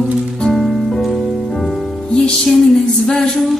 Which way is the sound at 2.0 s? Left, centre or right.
Centre.